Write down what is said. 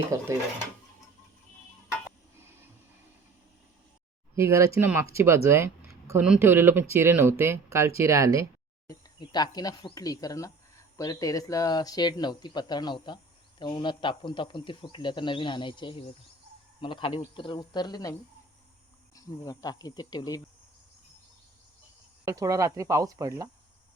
करतोय बघा. ही घराची ना मागची बाजू आहे. खणून ठेवलेलं पण चिरे नव्हते, काल चिरे आले. ही टाकी ना फुटली, कारण ना पहिले टेरेसला शेड नव्हती, पत्रा नव्हता, त्यामुळे उन्हात तापून तापून ती फुटली. आता नवीन आणायची आहे. ही बघा, मला खाली उतरली नाही मी. ही बघा, टाकी ते ठेवली. काल थोडा रात्री पाऊस पडला.